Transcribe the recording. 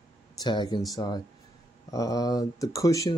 tag inside. The cushion